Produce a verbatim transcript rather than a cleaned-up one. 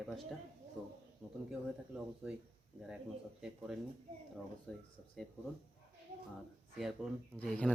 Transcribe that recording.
বাইপাসটা। তো নতুন কেউ হয়ে থাকলে অবশ্যই, যারা এখনও সাবস্ক্রাইব করেননি তারা অবশ্যই সাবস্ক্রাইব করুন আর শেয়ার করুন। যে এখানে।